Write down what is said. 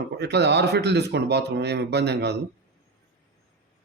ఇట్లా 6 ఫీట్లు తీసుకోండి బాత్రూమ్, ఏం ఇబ్బంది ఏం కాదు.